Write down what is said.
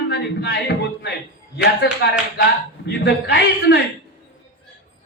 आणि काही होत नाही. याचं कारण का? इथं काहीच नाही.